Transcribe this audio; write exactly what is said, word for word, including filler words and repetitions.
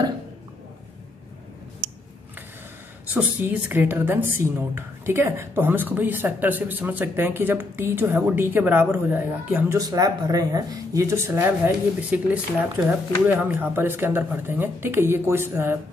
So C is greater than C naught, ठीक है। तो हम इसको भाई इस फैक्टर से भी समझ सकते हैं कि जब टी जो है वो डी के बराबर हो जाएगा, कि हम जो स्लैब भर रहे हैं, ये जो स्लैब है ये बेसिकली स्लैब जो है पूरे हम यहाँ पर इसके अंदर भर देंगे, ठीक है। ये कोई।